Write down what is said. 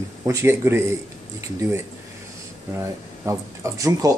Once you get good at it, you can do it. Right, now I've drunk all.